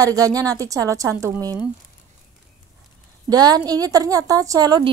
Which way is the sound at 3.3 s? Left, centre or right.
Centre.